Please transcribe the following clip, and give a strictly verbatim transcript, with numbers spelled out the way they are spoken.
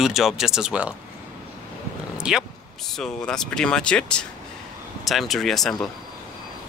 The job just as well. Yep, so that's pretty much it. Time to reassemble.